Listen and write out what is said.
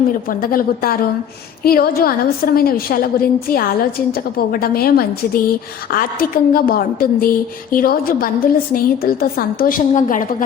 మీరు పొందగలుగుతారు. ఈరోజు అనవసరమైన విషయాల గురించి ఆలోచించకపోవడమే మంచిది. ఆర్థికంగా బాగుంటుంది. ఈరోజు బంధువుల స్నేహితులతో సంతోషంగా గడపగలుగుతారు.